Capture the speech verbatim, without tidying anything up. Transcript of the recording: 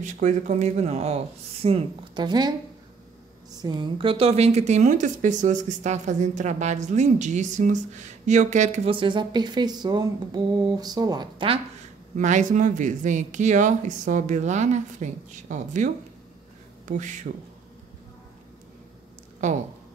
De coisa comigo não, ó, cinco, tá vendo? Cinco. Eu tô vendo que tem muitas pessoas que estão fazendo trabalhos lindíssimos e eu quero que vocês aperfeiçoem o solado, tá? Mais uma vez, vem aqui, ó, e sobe lá na frente, ó, viu? Puxou. Ó.